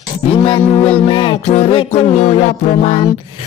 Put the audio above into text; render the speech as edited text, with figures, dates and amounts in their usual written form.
Emmanuel ম্যাক্রোরে করলো অপমান।